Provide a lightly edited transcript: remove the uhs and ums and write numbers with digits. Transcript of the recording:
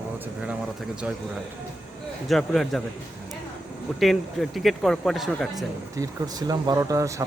হচ্ছে ভেড়ামারা থেকে জয়পুরহাট। জয়পুরহাট যাবেন। ও ট্রেন টিকিট কটার সময় কাটছেন? টিকিট করছিলাম 12টা।